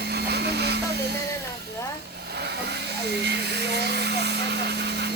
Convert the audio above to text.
มันมีต้นในนั่นน่ะเสือที่เขามีไอ้โรงแบบนั้นน่ะ